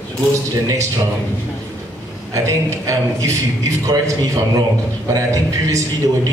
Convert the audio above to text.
Goes to the next round. I think if correct me if I'm wrong, but I think previously they were doing.